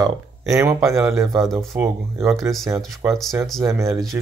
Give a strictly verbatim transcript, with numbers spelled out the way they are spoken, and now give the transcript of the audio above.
Em uma panela levada ao fogo, eu acrescento os quatrocentos mililitros de